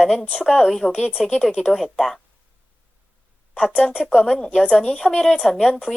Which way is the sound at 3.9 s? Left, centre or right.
Centre.